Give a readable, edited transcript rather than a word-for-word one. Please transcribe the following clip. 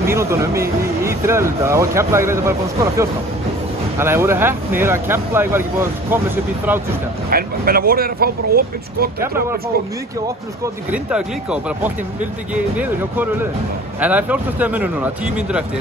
Mínútunum í þriðja hluta þá var Keflavík reyndar bara búin að skora 14. Þannig að þeir voru heppnir að Keflavík var ekki búið að koma sér upp í 30 stiga. En meina, voru þeir að fá bara opin skot? Keflavík var að fá mikið af opnum skotum, Grindavík líka, og bara boltinn vildi ekki niður hjá hvoru liðinu. En það er 14 stiga munur núna, 10 mínútur eftir.